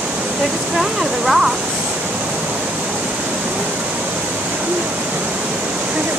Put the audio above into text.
They're just growing out of the rocks.